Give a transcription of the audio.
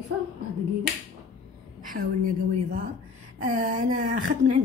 دقيقة أحاول إني أقوي الإضاءة. أنا أخذت من عند.